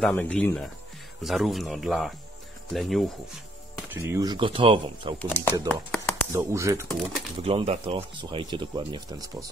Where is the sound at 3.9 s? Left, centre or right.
Centre.